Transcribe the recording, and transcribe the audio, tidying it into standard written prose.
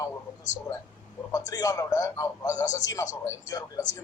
உங்களுக்கு வந்து சொல்றேன், ஒரு பத்திரிகையாளரை விட நான் ஒரு ரசிகன் நான் சொல்றேன், எம்ஜிஆருடைய ரசிகன்.